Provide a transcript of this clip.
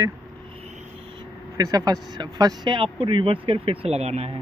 फिर से फर्स्ट से आपको रिवर्स गियर फिर से लगाना है।